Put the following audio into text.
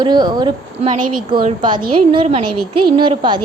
ஒரு மனைவிக்கு ஒரு பாதியும் இன்னொரு மனைவிக்கு இன்னொரு பாதி.